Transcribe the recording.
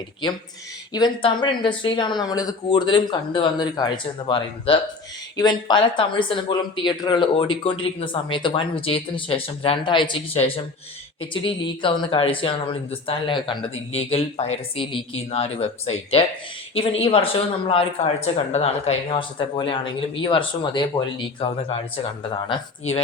Even Tamil ഇൻഡസ്ട്രിയിലാണ് നമ്മളിത് കൂടുതലും കണ്ടുവന്നൊരു കാഴ്ച എന്ന് പറയുന്നത്. ഈവൻ പല തമിഴ് സിനിമകളും തിയേറ്ററുകളിൽ ഓടിക്കൊണ്ടിരിക്കുന്ന സമയത്ത് വൻ വിജയത്തിന് ശേഷം രണ്ടാഴ്ചയ്ക്ക് ശേഷം HD leak ആവുന്ന കാഴ്ചയാണ് നമ്മൾ ഹിന്ദുസ്ഥാനിലൊക്കെ കണ്ടത്. Illegal piracy leak ചെയ്യുന്ന ആ ഒരു വെബ്സൈറ്റ്. ഈവൻ ഈ വർഷവും നമ്മൾ ആ ഒരു കാഴ്ച കണ്ടതാണ്. കഴിഞ്ഞ വർഷത്തെ പോലെ ആണെങ്കിലും ഈ വർഷവും അതേപോലെ ലീക്ക് ആവുന്ന കാഴ്ച കണ്ടതാണ്. ഈവൻ.